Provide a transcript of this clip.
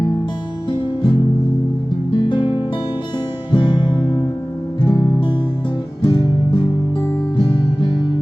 (no speech)